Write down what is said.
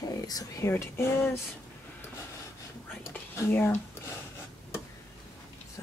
Okay, so here it is, right here. So